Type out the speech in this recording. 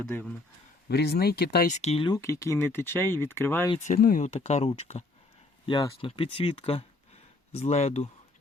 Дивно. Врізний китайський люк, який не тече і відкривається, ну і отака ручка. Ясно, підсвітка з леду.